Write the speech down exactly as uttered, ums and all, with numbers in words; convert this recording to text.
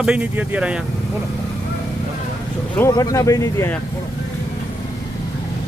બની હતી અત્યારે અહીંયા? શું- શું ઘટના બની હતી અહીંયા?